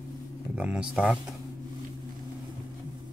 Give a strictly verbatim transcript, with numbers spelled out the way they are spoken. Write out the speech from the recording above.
Dăm un start.